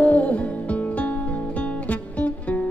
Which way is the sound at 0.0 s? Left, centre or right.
Left.